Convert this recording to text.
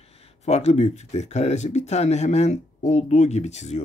Farklı büyüklükte kareler bir tane hemen olduğu gibi çiziyorum.